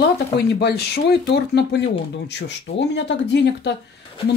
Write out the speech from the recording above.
Такой небольшой торт Наполеон. Думаю, что у меня так денег-то много?